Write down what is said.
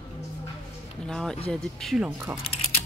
Là, il y a des pulls encore.